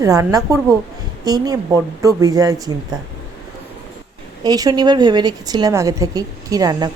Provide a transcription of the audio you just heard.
রান্না করব এই নিয়ে বড্ড বেজায় চিন্তা। এই শনিবার ভেবে রেখেছিলাম আগে থেকেই কী রান্না।